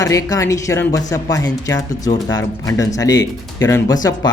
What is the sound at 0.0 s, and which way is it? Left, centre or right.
Speech, centre.